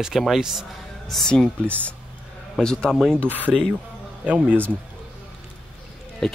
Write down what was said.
Que é mais simples, mas o tamanho do freio é o mesmo. É que